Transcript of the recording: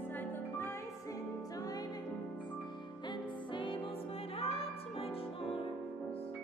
I'd look nice in diamonds, and sables might add to my charms.